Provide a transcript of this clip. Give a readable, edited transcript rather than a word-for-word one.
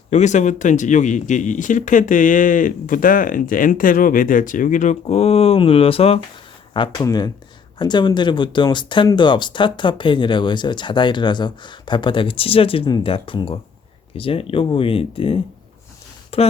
여기서부터 이제 여기 이게 heel pad에 보다 이제 anteromedial 쪽 여기를 꾹 눌러서 아프면 환자분들은 보통 stand up, start up pain이라고 해서 자다 일어나서 발바닥이 찢어지는데 아픈 거, 그지? 요 부분이.